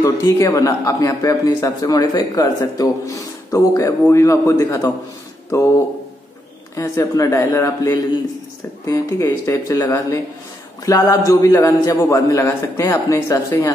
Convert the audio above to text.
तो ठीक है, वरना आप यहाँ पे अपने हिसाब से मॉडिफाई कर सकते हो। तो वो भी मैं आपको दिखाता हूँ। तो ऐसे अपना डायलर आप ले सकते हैं, ठीक है, इस टाइप से लगा लें। फिलहाल आप जो भी लगाना चाहे वो बाद में लगा सकते हैं अपने हिसाब से। यहाँ।